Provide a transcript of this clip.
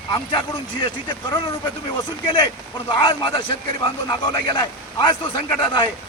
आमच्याकडून जीएसटीचे करोडो रुपये तुम्ही वसूल केले, परंतु आज माझा शेतकरी बांधव नागावला गेलाय, आज तो संकटात आहे.